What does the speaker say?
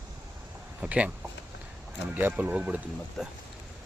Okay, ನಾನು ಗ್ಯಾಪಲ್ಲಿ ಹೋಗ್ಬಿಡ್ತೀನಿ ಮತ್ತೆ.